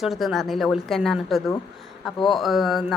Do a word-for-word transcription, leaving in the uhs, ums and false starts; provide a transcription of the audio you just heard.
കൊടുത്തെന്ന് പറഞ്ഞില്ല, ഓൽക്ക് തന്നെയാണ് കേട്ടോ ഇത്. അപ്പോൾ.